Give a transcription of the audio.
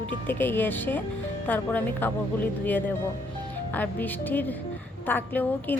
ডিউটির থেকে এসে তারপর আমি কাপড়গুলি ধুয়ে দেব। আর বৃষ্টির থাকলেও কিন্তু।